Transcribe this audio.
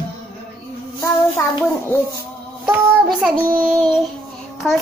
Kalau sabun itu bisa di, kalau